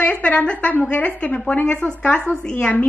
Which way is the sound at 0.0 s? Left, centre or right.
Left.